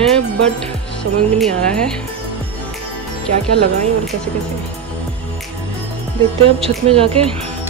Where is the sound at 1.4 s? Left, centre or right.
Centre.